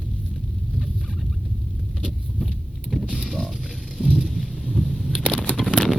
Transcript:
Так.